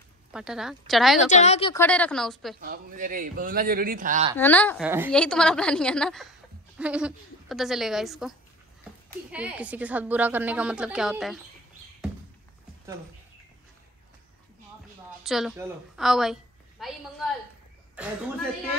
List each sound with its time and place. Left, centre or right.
0.3 s a woman's voice: centre
1.3 s a woman's voice: left
1.8 s a woman's voice: centre
2.6 s speech: right
4.4 s a woman's voice: centre
4.8 s a woman's voice: centre
15.2 s a woman's voice: centre